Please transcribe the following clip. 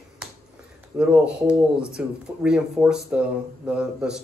Little holes to reinforce the